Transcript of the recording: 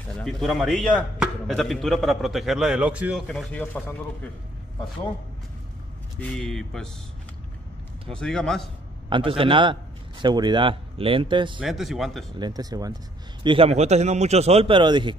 Pintura amarilla. Esta pintura para protegerla del óxido, que no siga pasando lo que pasó. Y pues, no se diga más. Antes que nada, seguridad, lentes. Lentes y guantes. Lentes y guantes. Y dije, a lo mejor está haciendo mucho sol, pero dije,